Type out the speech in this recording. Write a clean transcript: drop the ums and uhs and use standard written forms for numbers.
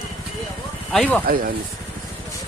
আহিব। আহিব, নিশ্চয়।